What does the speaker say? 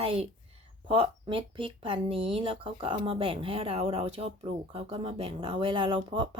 เพาะเม็ดพริกพันธุ์นี้แล้วเขาก็เอามาแบ่งให้เราเราชอบปลูกเขาก็มาแบ่งเราเวลาเราเพาะ